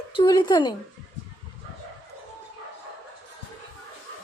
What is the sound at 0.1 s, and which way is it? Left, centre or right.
Speech, centre.